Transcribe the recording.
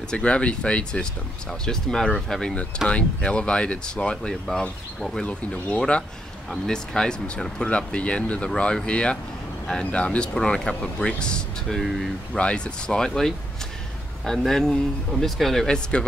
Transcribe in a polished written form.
It's a gravity feed system, so it's just a matter of having the tank elevated slightly above what we're looking to water. In this case, I'm just going to put it up the end of the row here and just put on a couple of bricks to raise it slightly. And then I'm just going to excavate.